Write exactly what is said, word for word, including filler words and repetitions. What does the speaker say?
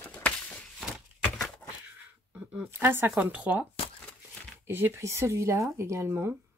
un cinquante-trois. Et j'ai pris celui-là également.